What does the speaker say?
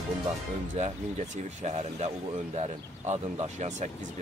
Bundan öncə Mingəçevir şəhərində Ulu Öndərin adını daşıyan 8.